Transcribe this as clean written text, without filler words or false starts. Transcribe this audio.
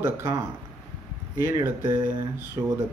ಏನು ಹೇಳುತ್ತೆ? ಶೋಧಕ.